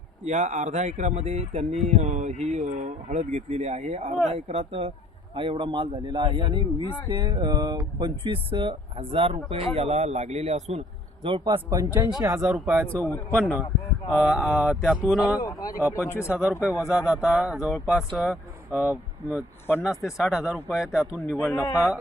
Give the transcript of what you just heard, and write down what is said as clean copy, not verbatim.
या अर्धा एकरामध्ये त्यांनी ही हळद घेतलेली आहे. अर्धा एकरात हा एवढा माल झालेला आहे आणि 20 ते 25 हजार रुपये याला लागलेले असून जवळपास 85,000 रुपयाचं उत्पन्न, त्यातून 25,000 रुपये वजा जाता जवळपास 50 ते 60 हजार रुपये त्यातून निव्वळ नफा.